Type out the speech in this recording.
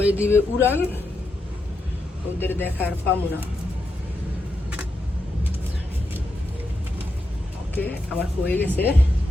দিবে উড়াল, ওদের দেখার পামু না। ওকে, আমার হয়ে গেছে।